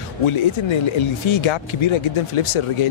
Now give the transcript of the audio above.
ولقيت ان اللي فيه gap كبيرة جدا في لبس الرجالي.